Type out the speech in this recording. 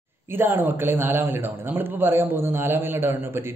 ഇതാണ് മക്കളെ നാലാം മൈൽ ടൗൺ. നമ്മളിപ്പോൾ പറയാൻ പോകുന്നത് നാലാം മൈൽ ടൗണിനെ പറ്റി.